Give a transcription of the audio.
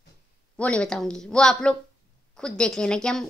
वो नहीं बताऊंगी, वो आप लोग खुद देख लेना कि हम।